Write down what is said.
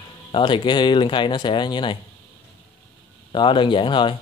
Đó thì cái linkage nó sẽ như thế này. Đó, đơn giản thôi.